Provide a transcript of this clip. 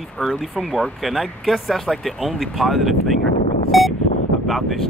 Early from work, and I guess that's like the only positive thing I can really say about this.